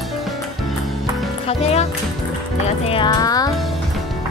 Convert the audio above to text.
가세요. 안녕하세요.